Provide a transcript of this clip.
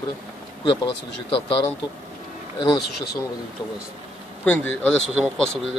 Qui a Palazzo di Città a Taranto, e non è successo nulla di tutto questo. Quindi adesso siamo qua a.